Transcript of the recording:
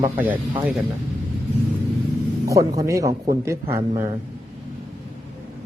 มาขยายไพ่กันนะ คนคนนี้ของคุณที่ผ่านมา